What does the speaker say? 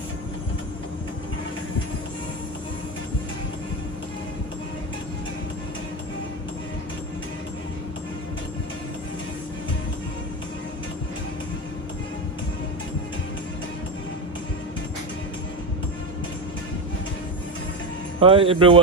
Hi everyone.